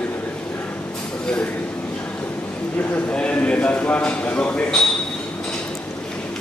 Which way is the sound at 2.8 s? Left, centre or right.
Centre.